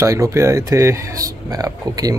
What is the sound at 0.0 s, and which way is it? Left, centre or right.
Speech, centre.